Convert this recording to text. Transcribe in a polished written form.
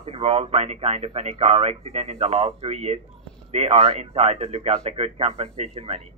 Involved by any kind of any car accident in the last 2 years, they are entitled to get the good compensation money.